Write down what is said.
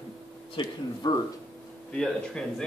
to convert via a transition.